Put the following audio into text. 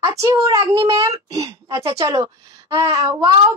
अच्छी हूँ रागनी मैम। अच्छा चलो, वाओ।